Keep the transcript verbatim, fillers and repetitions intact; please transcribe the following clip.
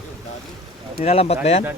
Nilalambat ba yan?